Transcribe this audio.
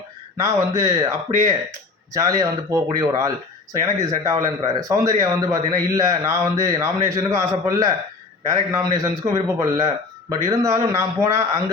நான் வந்து அப்படியே ஜாலியாக வந்து போகக்கூடிய ஒரு ஆள். ஸோ எனக்கு இது செட் ஆகலைன்றாரு. சௌந்தர்யா வந்து பார்த்தீங்கன்னா, இல்லை நான் வந்து நாமினேஷனுக்கும் ஆசைப்படல, டைரக்ட் நாமினேஷன்ஸ்க்கும் விருப்பப்படல, பட் இருந்தாலும் நான் போனால் அங்கே.